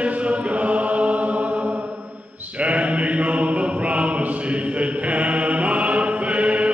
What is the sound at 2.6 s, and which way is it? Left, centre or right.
Mantra, right.